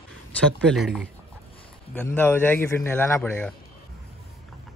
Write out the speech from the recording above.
छत पे लेट गई, गंदा हो जाएगी फिर नहलाना पड़ेगा।